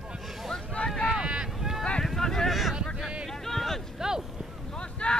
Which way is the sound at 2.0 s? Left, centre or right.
Centre.